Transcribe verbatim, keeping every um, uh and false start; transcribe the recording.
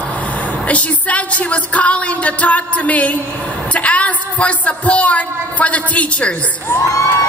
And she said she was calling to talk to me to ask for support for the teachers.